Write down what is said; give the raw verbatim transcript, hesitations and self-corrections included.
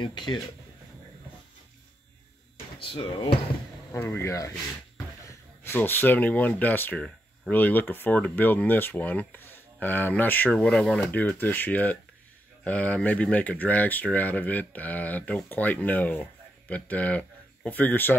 New kit. So, what do we got here? This little seventy-one Duster. Really looking forward to building this one. Uh, I'm not sure what I want to do with this yet. Uh, maybe make a dragster out of it. Uh, don't quite know. But uh, we'll figure something.